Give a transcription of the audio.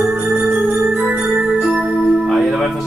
Aí ela vai fazer.